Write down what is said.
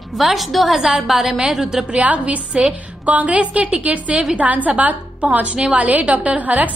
वर्ष 2012 में रुद्रप्रयाग विस से कांग्रेस के टिकट से विधानसभा पहुंचने वाले डॉक्टर हरक।